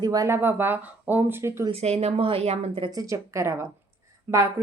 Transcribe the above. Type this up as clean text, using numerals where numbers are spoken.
दिवा लावावा. ओम श्री तुलसाई नमः या मंत्राचा जप करावा. बाळकृष्ण.